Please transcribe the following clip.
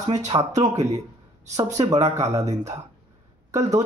में छात्रों के लिए सबसे बड़ा काला दिन था। कल दो।